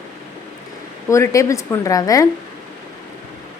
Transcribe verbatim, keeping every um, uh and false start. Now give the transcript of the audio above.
ஒரு table spoon ரவை.